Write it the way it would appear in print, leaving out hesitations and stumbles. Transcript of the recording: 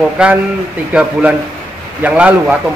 Ditemukan 3 bulan yang lalu atau